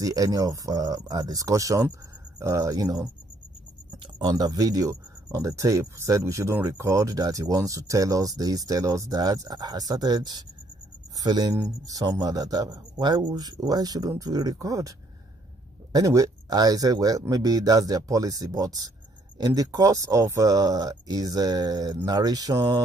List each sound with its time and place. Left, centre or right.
0.0 s speech: right